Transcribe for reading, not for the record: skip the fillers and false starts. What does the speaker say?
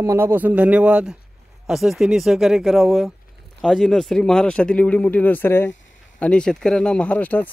मनापासून धन्यवाद. असंच त्यांनी सहकार्य करावं. आज ही नर्सरी महाराष्ट्रातील एवढी मोठी नर्सरी आहे आणि शेतकऱ्यांना महाराष्ट्रात.